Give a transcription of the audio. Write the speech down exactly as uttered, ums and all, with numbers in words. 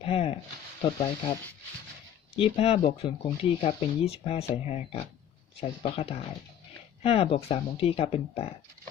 ห้าทดไว้ครับ ยี่สิบห้าบวกศูนย์คงที่ครับเป็น ยี่สิบห้า ใส่ ห้า ครับ ใส่เฉพาะค่าท้าย ห้าบวกสามคงที่ครับเป็น แปด